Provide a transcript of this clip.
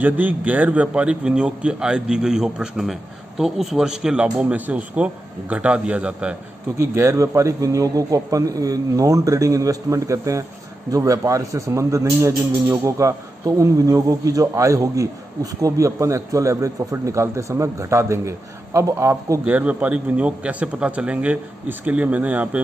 यदि गैर व्यापारिक विनियोग की आय दी गई हो प्रश्न में तो उस वर्ष के लाभों में से उसको घटा दिया जाता है, क्योंकि गैर व्यापारिक विनियोगों को अपन non trading investment कहते हैं, जो व्यापार से संबंध नहीं है जिन विनियोगों का, तो उन विनियोगों की जो आय होगी उसको भी अपन actual average profit निकालते समय घटा देंगे। अब आपको गैर व्यापारिक विनियोग कैसे पता चलेंगे, इसके लिए मैंने यहाँ पे